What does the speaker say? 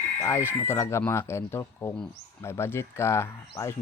Paayos mo talaga, mga ka-Ntorq, kung may budget ka, paayos.